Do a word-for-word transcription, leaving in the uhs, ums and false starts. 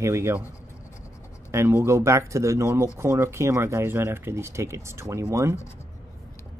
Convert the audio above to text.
Here we go. And we'll go back to the normal corner camera, guys, right after these tickets. twenty-one.